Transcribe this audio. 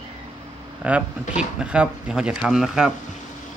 ครับน้ำพริกนะครับที่เราจะทำนะครับ